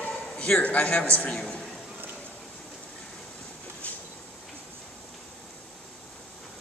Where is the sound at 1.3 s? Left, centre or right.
Centre.